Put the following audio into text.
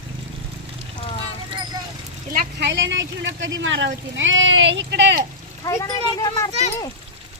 तिला खायला नाही ठेवलं, कधी मारावती नाही इकडं. खायला नाही दिलं मारते.